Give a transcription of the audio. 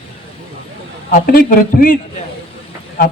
आपली पृथ्वी.